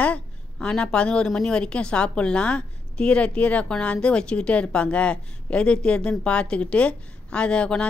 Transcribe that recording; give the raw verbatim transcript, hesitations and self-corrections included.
ஆனால் பதினோரு மணி வரைக்கும் சாப்பிட்லாம். தீர தீர கொண்டாந்து வச்சுக்கிட்டே இருப்பாங்க. எது தீருதுன்னு பார்த்துக்கிட்டு அதை கொண்டாந்து.